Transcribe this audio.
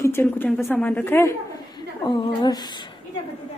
Kitchen Kuchan का सामान रखा है। और।